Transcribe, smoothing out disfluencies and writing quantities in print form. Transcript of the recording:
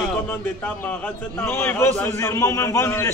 Nós e vossos irmãos mesmo vão.